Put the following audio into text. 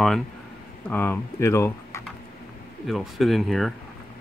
On, it'll fit in here.